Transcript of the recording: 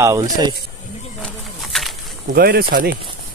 हुन्छ है, गहिरो छ नि।